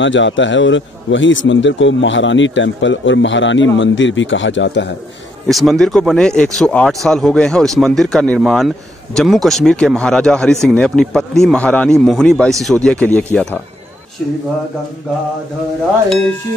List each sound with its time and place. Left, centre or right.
0.0 s a man's voice: left
5.5 s speech: centre